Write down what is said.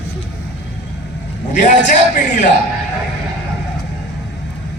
उद्याच्या पिढीला.